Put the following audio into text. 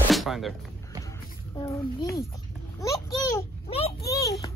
Find her. Oh, this. Mickey! Mickey!